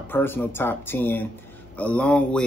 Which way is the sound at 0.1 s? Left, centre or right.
Centre.